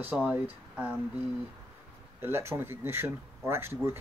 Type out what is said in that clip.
Side and the electronic ignition are actually working.